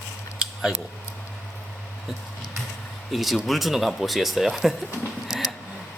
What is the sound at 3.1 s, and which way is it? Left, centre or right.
Speech, centre.